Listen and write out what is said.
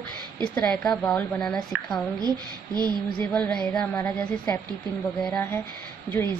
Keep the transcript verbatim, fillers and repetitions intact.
इस तरह का बाउल बनाना सिखाऊंगी। ये यूजेबल रहेगा हमारा, जैसे सेफ्टी पिन वगैरह है जो।